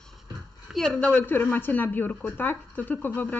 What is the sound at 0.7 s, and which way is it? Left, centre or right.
Speech, centre.